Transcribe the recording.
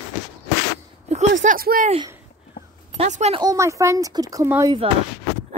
Because that's when all my friends could come over.